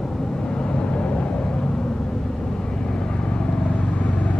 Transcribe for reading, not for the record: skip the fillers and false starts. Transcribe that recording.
(no speech)